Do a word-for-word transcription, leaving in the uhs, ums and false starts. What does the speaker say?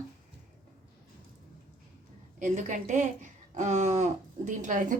ఎందుకంటే దీంట్లో అయితే.